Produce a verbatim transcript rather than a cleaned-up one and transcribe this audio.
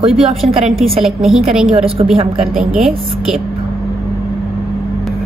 कोई भी option currently select नहीं करेंगे और इसको भी हम कर देंगे स्किप।